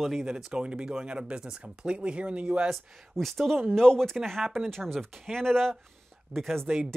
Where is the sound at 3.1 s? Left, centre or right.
Centre.